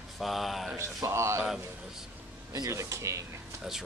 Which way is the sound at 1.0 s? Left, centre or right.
Right.